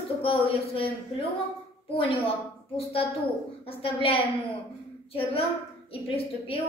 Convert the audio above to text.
Стукал ее своим клювом, понял пустоту, оставляемую червем, и приступил.